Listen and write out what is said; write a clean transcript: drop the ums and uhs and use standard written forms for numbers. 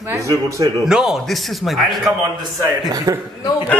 This is your good side, no? No, this is my good side. I'll come on this side. No.